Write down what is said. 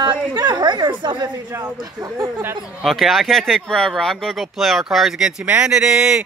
You're gonna hurt yourself if you jump. Okay, I can't take forever. I'm going to go play our Cards Against Humanity.